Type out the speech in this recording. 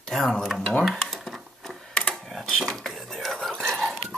Down a little more. That should be good there a little bit.